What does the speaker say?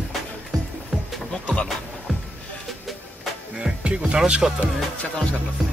もっとかな。ね、結構楽しかったね。めっちゃ楽しかったですね。